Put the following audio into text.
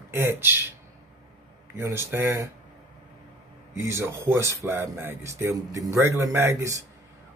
Inch. You understand? These are horsefly maggots. The regular maggots